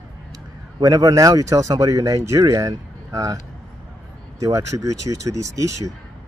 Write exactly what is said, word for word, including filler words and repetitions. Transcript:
Whenever now you tell somebody you're Nigerian, uh, they will attribute you to this issue.